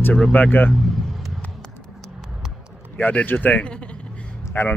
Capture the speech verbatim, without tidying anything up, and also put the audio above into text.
To Rebecca. Y'all did your thing. I don't